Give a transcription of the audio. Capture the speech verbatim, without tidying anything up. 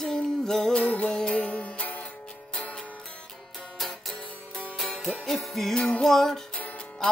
In the way. But if you weren't,